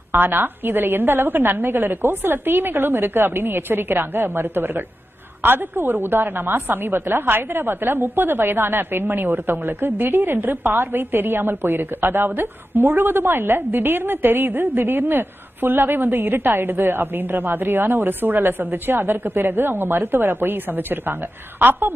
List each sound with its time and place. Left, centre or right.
0.1 s a woman's voice: right